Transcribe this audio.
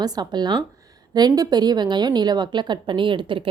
சாப்பிட்லாம். 2 பெரிய வெங்காயம் நீல வாக்கில் கட் பண்ணி எடுத்திருக்கேன்.